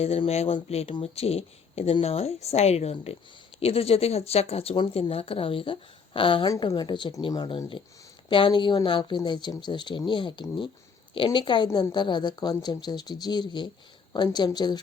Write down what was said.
ಇದ್ರ ಮ್ಯಾಗ ಒಂದು ಪ್ಲೇಟ್ ಮುಚ್ಚಿ ಇದನ್ನು ನಾವು ಸೈಡ್ ಇಡೋಣ ರೀ. ಇದ್ರ ಜೊತೆಗೆ ಹಚ್ಕೊಂಡು ತಿನ್ನಾಕ ನಾವೀಗ ಹಣ್ಣು ಟೊಮೆಟೊ ಚಟ್ನಿ ಮಾಡೋಣ ರೀ. ಪ್ಯಾನಿಗೆ ಒಂದು 4ರಿಂದ 5 ಚಮಚದಷ್ಟು ಎಣ್ಣೆ ಹಾಕಿನಿ. ಎಣ್ಣೆ ಕಾಯ್ದ ನಂತರ ಅದಕ್ಕೆ 1 ಚಮಚದಷ್ಟು ಜೀರಿಗೆ, 1 ಚಮಚದಷ್ಟು.